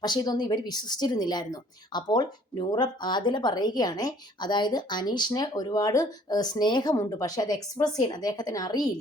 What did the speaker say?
പക്ഷേ ഇതൊന്നും ഇവർ വിശ്വസിച്ചിരുന്നില്ലായിരുന്നു. അപ്പോൾ നൂറ ആദില പറയുകയാണ്, അതായത് അനീഷിന് ഒരുപാട് സ്നേഹമുണ്ട്, പക്ഷേ അത് എക്സ്പ്രസ് ചെയ്യാൻ അദ്ദേഹത്തിന് അറിയില്ല.